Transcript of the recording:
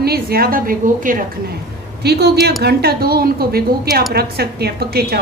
ज़्यादा भिगो के रखना है। ठीक हो गया, घंटा दो उनको भिगो के आप रख सकते हैं पक्के चावल।